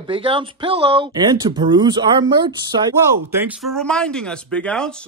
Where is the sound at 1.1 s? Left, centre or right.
Right.